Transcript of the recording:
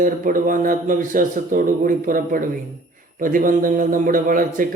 ഏർപ്പെടുവാൻ ആത്മവിശ്വാസത്തോടുകൂടി പുറപ്പെടുവിൻ. പ്രതിബന്ധങ്ങൾ നമ്മുടെ വളർച്ചയ്ക്ക്.